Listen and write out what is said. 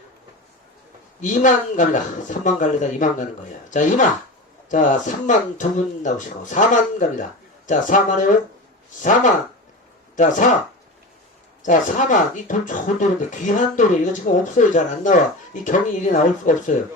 2만 갑니다. 3만 갈려다 2만 가는 거예요. 자, 2만. 자, 3만 두 분 나오시고 4만 갑니다. 자, 4만에요. 4만. 자, 4. 자, 4만. 이 돌 좋은 돌인데 귀한 돌이에요. 이거 지금 없어요. 잘 안 나와. 이 경이 이리 나올 수가 없어요.